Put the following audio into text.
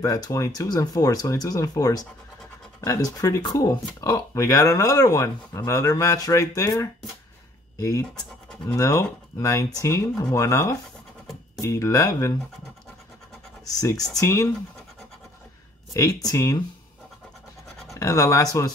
That 22s and 4s, 22s and 4s. That is pretty cool. Oh, we got another one. Another match right there. 8, no, 19, 1 off. 11, 16, 18. And the last one is